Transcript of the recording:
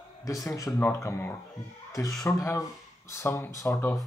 This thing should not come out. They should have some sort of